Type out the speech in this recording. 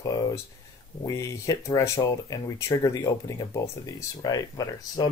Closed. We hit threshold and we trigger the opening of both of these, right? But our